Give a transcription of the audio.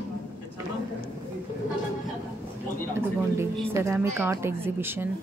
ఇదిగోండి ceramic art exhibition.